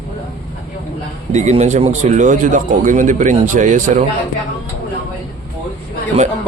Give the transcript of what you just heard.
Di gid man siya magsulod, so dako gid man diferensya ya, sir, oh.